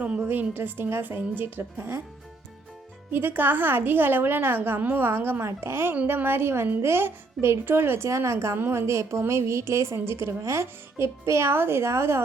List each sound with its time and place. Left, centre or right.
0.2 s a woman's voice: right
3.1 s a woman's voice: right
5.4 s a woman's voice: right
8.0 s a woman's voice: right
10.0 s speech: right